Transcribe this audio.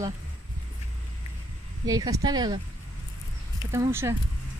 Я их оставила, потому что.